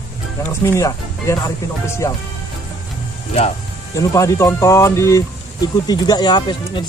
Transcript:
Yang resmi nih ya, Rian Arifin Official. Siap. Jangan lupa ditonton, diikuti juga ya Facebooknya.